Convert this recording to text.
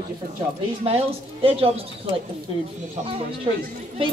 Different job. These males, their job is to collect the food from the tops of those trees.